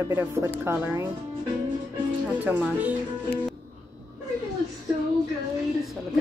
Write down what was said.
A bit of food coloring, not too much. Everything looks so good. So look.